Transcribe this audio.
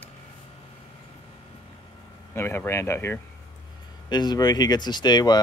Then we have Rand out here. This is where he gets to stay while